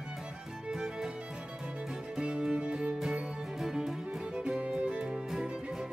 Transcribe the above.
(no speech)